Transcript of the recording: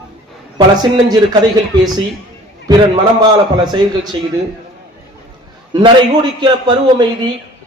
பல சின்னஞ்சிறு கதைகள் பேசி பிறன் மனமால பல செயல்கள் செய்து நரைகூடிக்கிற பருவம் எய்தி.